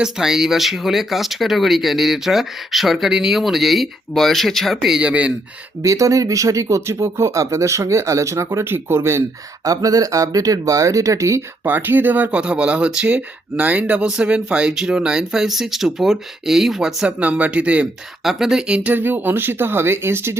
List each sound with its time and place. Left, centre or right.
0.0 s speech: centre
4.9 s speech: centre
5.8 s speech: right
9.6 s speech: right
11.6 s speech: right; by 17.1 s centre
17.1 s speech: centre
18.2 s speech: centre
18.9 s speech: right